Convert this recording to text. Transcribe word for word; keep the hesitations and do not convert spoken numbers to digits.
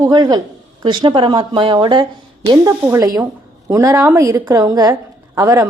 புகழ்கள், கிருஷ்ண பரமாத்மாவோட எந்த புகழையும் உணராம இருக்கிறவங்க அவரை.